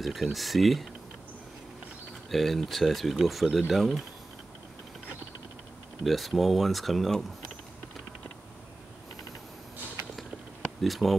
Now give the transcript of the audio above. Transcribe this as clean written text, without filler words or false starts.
As you can see, and as we go further down, there are small ones coming out. These small